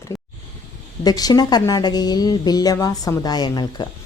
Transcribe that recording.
ദക്ഷിണ കർണാടകയിൽ ബില്ലവ സമുദായങ്ങൾക്ക്.